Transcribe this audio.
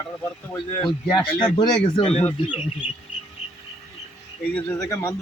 ওই গ্যাসটা ধরে গেছে ওর মধ্যে। এই যে জায়গায়।